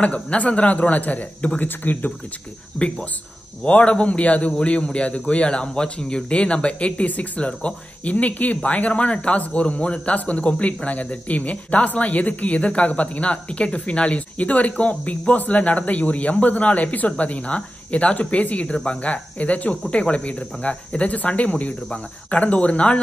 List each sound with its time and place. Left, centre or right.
0.0 s a man's voice: left
2.8 s speech: centre
3.6 s a man's voice: left
21.8 s a man's voice: centre